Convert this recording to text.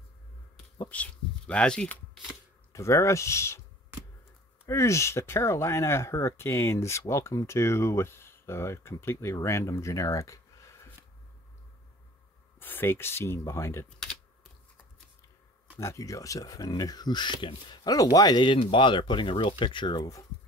Whoops. Vazzy. Tavares. There's the Carolina Hurricanes. Welcome to, with a completely random generic fake scene behind it. Matthew Joseph and Nichushkin. I don't know why they didn't bother putting a real picture of